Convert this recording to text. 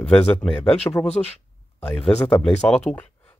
Visit ما يقبلش preposition، I visit a place على طول.